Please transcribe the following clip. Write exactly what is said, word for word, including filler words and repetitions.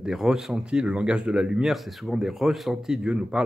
Des ressentis, le langage de la lumière, c'est souvent des ressentis. Dieu nous parle.